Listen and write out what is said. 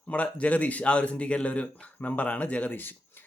നമ്മുടെ ജഗദീഷ്, ആ ഒരു സിൻഡിക്കേറ്റിലെ ഒരു മെമ്പറാണ് ജഗദീഷ്.